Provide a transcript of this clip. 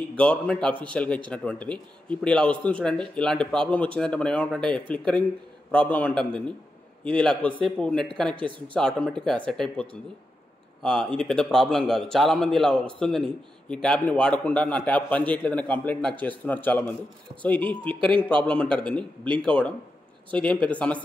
Government అఫీషియల్గా ఇచ్చినటువంటిది. ఇప్పుడు ఇలా వస్తుంది చూడండి. ఇలాంటి ప్రాబ్లం వచ్చిందంటే మనం ఏమంటే ఫ్లిక్కరింగ్ ప్రాబ్లం అంటాం దీన్ని. ఇది ఇలా కొద్దిసేపు నెట్ కనెక్ట్ చేసి ఉంచి ఆటోమేటిక్గా సెట్ అయిపోతుంది. ఇది పెద్ద ప్రాబ్లం కాదు. చాలామంది ఇలా వస్తుందని ఈ ట్యాబ్ని వాడకుండా నా ట్యాబ్ పనిచేయట్లేదనే కంప్లైంట్ నాకు చేస్తున్నారు చాలామంది. సో ఇది ఫ్లిక్కరింగ్ ప్రాబ్లం అంటారు దీన్ని, బ్లింక్ అవ్వడం. సో ఇదేం పెద్ద సమస్య.